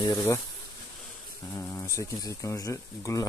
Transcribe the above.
Yerda sekin-sekin уже gullar.